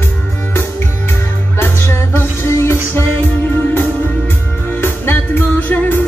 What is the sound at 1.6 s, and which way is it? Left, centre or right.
Music, left.